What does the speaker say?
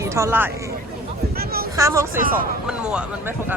เท่าไหร่5โมง42มันมัว มันไม่โฟกัส